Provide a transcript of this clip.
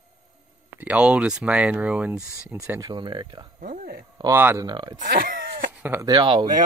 The oldest Mayan ruins in Central America. Oh, yeah. Oh, I don't know. They're old.